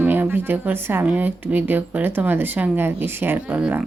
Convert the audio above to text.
আমিও ভিডিও করছি, আমিও একটু ভিডিও করে তোমাদের সঙ্গে আর কি শেয়ার করলাম।